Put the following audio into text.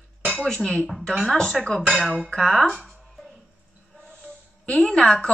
Później do naszego białka i na